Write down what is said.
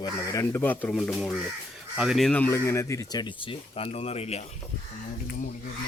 വരുന്നത്. രണ്ട് ബാത്റൂമുണ്ട് മുകളിൽ. അതിനെയും നമ്മളിങ്ങനെ തിരിച്ചടിച്ച് കണ്ടോന്നറിയില്ല, ഒന്നുകൂടി ഒന്ന് മുകളിൽ.